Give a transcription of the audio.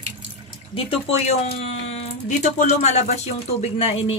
Dito po lumalabas yung tubig na ini.